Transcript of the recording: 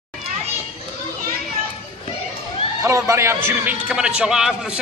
Hello, everybody. I'm Jimmy Meeks coming at you live from the